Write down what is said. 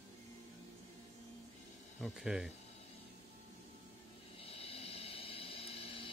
Okay.